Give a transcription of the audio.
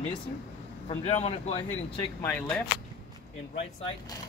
Missing. From there, I'm going to go ahead and check my left and right side.